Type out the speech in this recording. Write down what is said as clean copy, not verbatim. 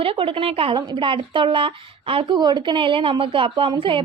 കൊടുക്കണേക്കാളും ഇവിടെ അടുത്തുള്ള ആൾക്ക് കൊടുക്കണേലേ നമുക്ക്. അപ്പോൾ നമുക്ക്.